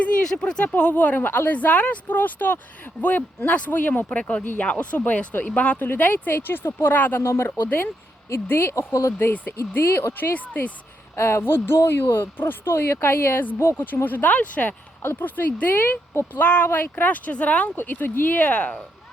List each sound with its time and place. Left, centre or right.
0.3 s speech: centre
0.7 s speech: left
7.2 s speech: left
8.9 s speech: left
9.1 s speech: left
9.6 s speech: left
10.3 s speech: left
11.1 s speech: left
13.9 s speech: left
15.0 s speech: left
16.6 s speech: left
17.7 s speech: left